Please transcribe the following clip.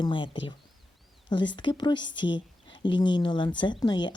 Листки прості, лінійно-ланцетної.